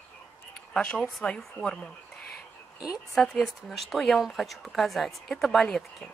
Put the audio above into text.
Пошел в свою форму. И, соответственно, что я вам хочу показать? Это балетки.